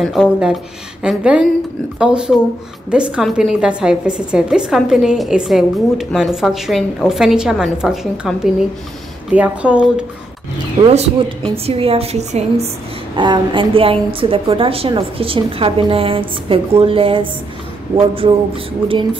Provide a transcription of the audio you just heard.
And all that. And then also this company that I visited, this company is a wood manufacturing or furniture manufacturing company. They are called Rosewood Interior Fittings, and they are into the production of kitchen cabinets, pergolas, wardrobes, wooden